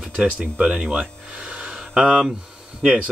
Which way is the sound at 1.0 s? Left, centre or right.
Right.